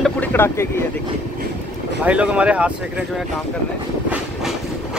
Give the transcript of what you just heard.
पूरी कड़ाके की है देखिए। और भाई लोग हमारे हाथ सेक रहे हैं जो यहाँ काम कर रहे हैं।